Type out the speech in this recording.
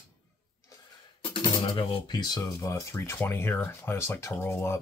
And I've got a little piece of 320 here. I just like to roll up.